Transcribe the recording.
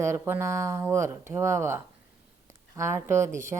दर्पणावर ठेवावा. आठ दिशा.